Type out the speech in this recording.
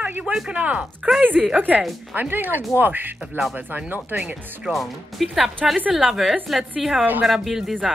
You've woken up. It's crazy. Okay. I'm doing a wash of Lovers. I'm not doing it strong. Picked up Chalice and Lovers. Let's see how I'm gonna build this up.